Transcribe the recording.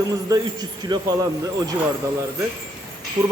300 kilo falandı, o civardalardı.